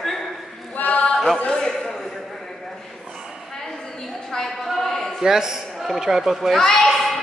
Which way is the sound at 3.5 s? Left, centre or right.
Centre.